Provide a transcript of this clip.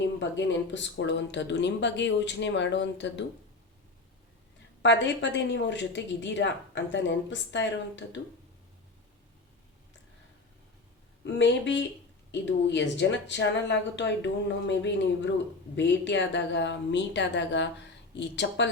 ನಿಮ್ಮ ಬಗ್ಗೆ ನೆನಪಿಸ್ಕೊಳ್ಳುವಂಥದ್ದು, ನಿಮ್ಮ ಬಗ್ಗೆ ಯೋಚನೆ ಮಾಡುವಂಥದ್ದು, ಪದೇ ಪದೇ ನೀವು ಅವ್ರ ಜೊತೆಗೆ ಇದ್ದೀರಾ ಅಂತ ನೆನಪಿಸ್ತಾ ಇರುವಂಥದ್ದು. ಮೇ ಬಿ ಇದು ಎಷ್ಟು ಜನಕ್ಕೆ ಚಾನಲ್ ಆಗುತ್ತೋ I don't know. Maybe ನೀವಿಬ್ಬರು ಭೇಟಿ ಆದಾಗ, ಮೀಟ್ ಆದಾಗ ಈ ಚಪ್ಪಲ್.